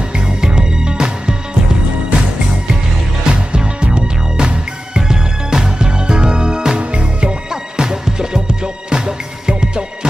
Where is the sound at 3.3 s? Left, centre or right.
Right.